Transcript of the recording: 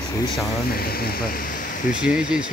属于小而美的部分。旅行一间。